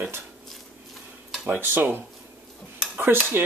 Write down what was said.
Like so. Crissier